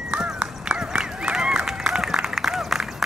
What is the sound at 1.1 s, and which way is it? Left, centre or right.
Run, centre.